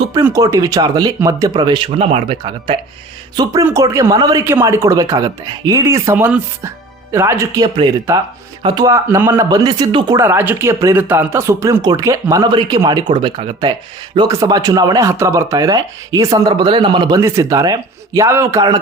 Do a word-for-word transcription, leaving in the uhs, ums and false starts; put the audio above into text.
Supreme court ಈ ವಿಚಾರದಲ್ಲಿ ಮಧ್ಯಪ್ರವೇಶವನ್ನು ಮಾಡಬೇಕಾಗತ್ತೆ. ಸುಪ್ರೀಂ ಕೋರ್ಟ್ಗೆ ಮನವರಿಕೆ ಮಾಡಿಕೊಡ್ಬೇಕಾಗತ್ತೆ. ಇಡಿ ಸಮನ್ಸ್ ರಾಜಕೀಯ ಪ್ರೇರಿತ ಅಥವಾ ನಮ್ಮನ್ನು ಬಂಧಿಸಿದ್ದು ಕೂಡ ರಾಜಕೀಯ ಪ್ರೇರಿತ ಅಂತ ಸುಪ್ರೀಂ ಕೋರ್ಟ್ಗೆ ಮನವರಿಕೆ ಮಾಡಿಕೊಡ್ಬೇಕಾಗತ್ತೆ. ಲೋಕಸಭಾ ಚುನಾವಣೆ ಹತ್ರ ಬರ್ತಾ ಇದೆ. ಈ ಸಂದರ್ಭದಲ್ಲಿ ನಮ್ಮನ್ನು ಬಂಧಿಸಿದ್ದಾರೆ, ಯಾವ್ಯಾವ ಕಾರಣ.